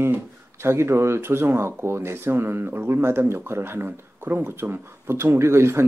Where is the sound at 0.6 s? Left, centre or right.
Right.